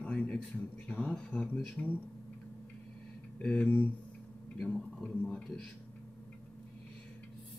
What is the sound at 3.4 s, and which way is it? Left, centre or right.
Speech, centre.